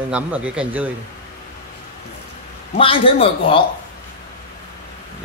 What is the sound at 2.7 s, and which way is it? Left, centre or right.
Speech, centre.